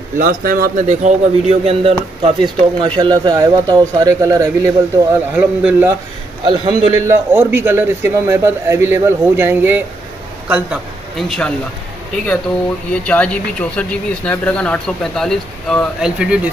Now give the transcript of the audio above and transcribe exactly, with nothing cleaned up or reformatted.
Last time आपने देखा होगा वीडियो के अंदर काफ़ी स्टॉक माशाल्लाह से आया हुआ था और सारे कलर अवेलेबल, तो अल्हम्दुलिल्लाह अल्हम्दुलिल्लाह और भी कलर इसके बाद मेरे पास अवेलेबल हो जाएंगे कल तक इंशाल्लाह, ठीक है। तो ये चार जी बी चौंसठ जी बी स्नैपड्रैगन आठ सौ पैंतालीस L C D.